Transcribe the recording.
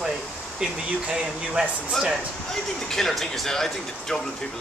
Way in the UK and US instead? Well, I think the killer thing is that I think the Dublin people.